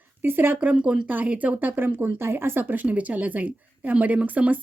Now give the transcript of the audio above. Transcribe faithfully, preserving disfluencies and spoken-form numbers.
तिसरा क्रम कोणता आहे, चौथा क्रम कोणता आहे, असा प्रश्न विचारला जाईल. त्यामध्ये मग समस्या.